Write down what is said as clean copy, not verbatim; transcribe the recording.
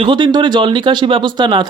দীর্ঘদিন ধরে জল নিকাশি ব্যবস্থা না।